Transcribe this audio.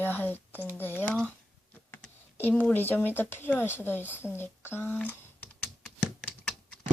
할 텐데요. 이 물이 좀 이따 필요할 수도 있으니까.